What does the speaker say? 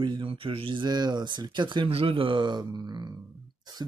Oui, donc je disais, c'est le quatrième jeu de Street.